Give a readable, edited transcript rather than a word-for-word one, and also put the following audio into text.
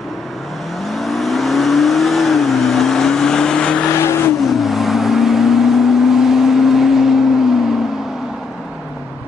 (no speech)